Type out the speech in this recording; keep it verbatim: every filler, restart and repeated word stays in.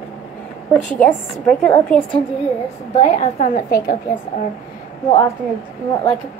Which, yes, regular L P S tend to do this, but I found that fake L P S are more often, more like,